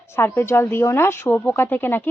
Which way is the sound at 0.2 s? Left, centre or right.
Left.